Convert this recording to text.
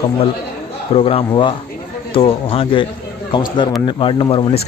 मुकम्मल प्रोग्राम हुआ तो वहाँ के counsellor ward number 19।